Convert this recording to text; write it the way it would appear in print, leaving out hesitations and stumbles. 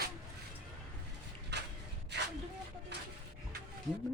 Ang dumi ng pabibig.